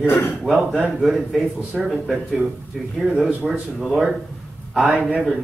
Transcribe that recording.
Hear, "Well done, good and faithful servant," but to hear those words from the Lord, "I never